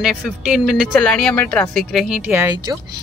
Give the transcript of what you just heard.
ମାନେ 15 ମିନିଟ୍ସ ହେଲାଣି ଆମେ ଟ୍ରାଫିକ୍ରେ ହିଁ ଠିଆ ହେଇଛୁ।